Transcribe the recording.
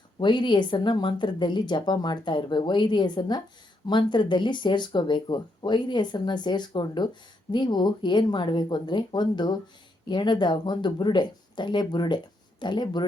ವೈರಿ ಹೆಸರನ್ನ ಮಂತ್ರದಲ್ಲಿ ಜಪ ಮಾಡ್ತಾ ಇರಬೇಕು. ವೈರಿ ಹೆಸರನ್ನ ಮಂತ್ರದಲ್ಲಿ ಸೇರಿಸ್ಕೋಬೇಕು. ವೈರಿ ಹೆಸರನ್ನ ಸೇರಿಸ್ಕೊಂಡು ನೀವು ಏನು ಮಾಡಬೇಕು ಅಂದರೆ, ಒಂದು ಎಣದ ಒಂದು ಬುರುಡೆ, ತಲೆ ಬುರುಡೆ.